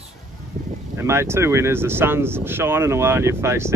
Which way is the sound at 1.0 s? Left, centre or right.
Centre.